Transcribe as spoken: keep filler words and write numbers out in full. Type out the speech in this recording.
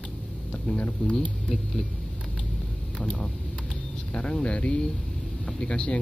Terdengar bunyi klik-klik on off. Sekarang dari aplikasi yang